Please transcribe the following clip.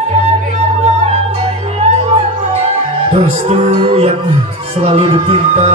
Restu yang selalu dipinta.